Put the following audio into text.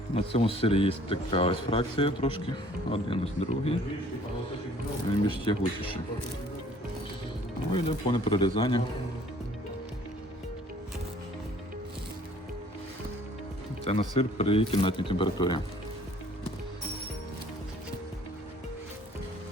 На цьому сирі є така ось фракція трошки. Один ось другий. Він більш тягучіший. Ну і йде повне прорізання. Це на сир при кімнатній температурі.